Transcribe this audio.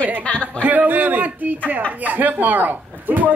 No, we want details. Pimp Morrow.